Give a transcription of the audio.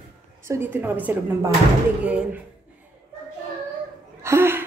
So, dito na kami sa loob ng bahay again. Ha?